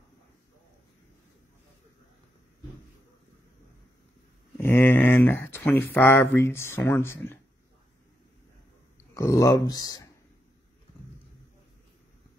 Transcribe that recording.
And 25, Reed Sorenson. Gloves.